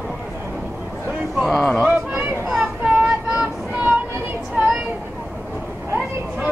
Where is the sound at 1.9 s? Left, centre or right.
Right.